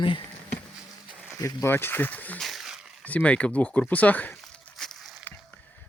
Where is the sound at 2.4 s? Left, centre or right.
Centre.